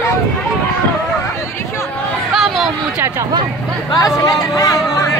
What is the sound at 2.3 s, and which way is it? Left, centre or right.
Chatter, centre.